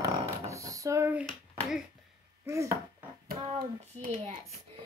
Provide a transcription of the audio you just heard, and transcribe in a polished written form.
So, oh yes.